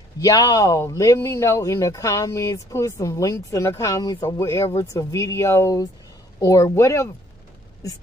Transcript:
Y'all, let me know in the comments. Put some links in the comments or whatever to videos or whatever.